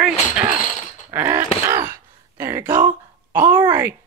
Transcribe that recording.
There you go. All right.